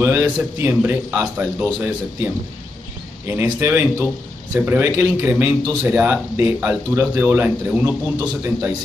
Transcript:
9 de septiembre hasta el 12 de septiembre. En este evento se prevé que el incremento será de alturas de ola entre 1.75